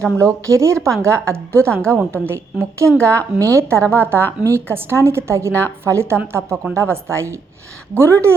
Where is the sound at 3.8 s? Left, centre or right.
Left.